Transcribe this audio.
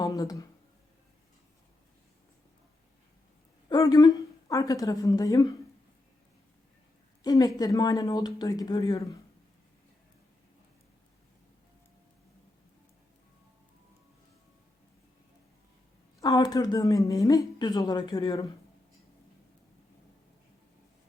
Tamamladım. Örgümün arka tarafındayım. İlmeklerimi aynen oldukları gibi örüyorum. Artırdığım ilmeğimi düz olarak örüyorum.